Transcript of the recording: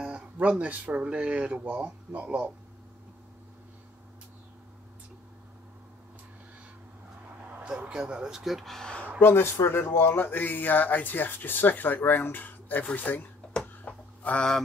Run this for a little while, not a lot. There we go, that looks good. Run this for a little while, let the ATF just circulate round everything.